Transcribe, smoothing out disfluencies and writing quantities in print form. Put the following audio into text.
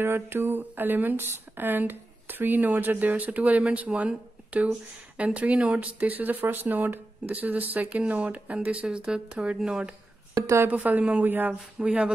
There are two elements and three nodes are there. So two elements, 1, 2, and three nodes. This is the first node, this is the second node, and this is the third node. What type of element we have? We have a